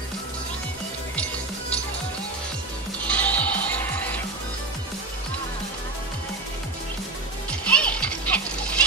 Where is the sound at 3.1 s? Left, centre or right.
Centre.